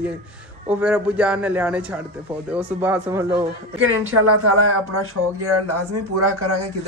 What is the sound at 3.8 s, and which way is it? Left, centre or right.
Speech, right.